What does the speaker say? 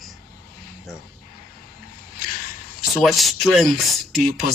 No. So what strengths do you possess?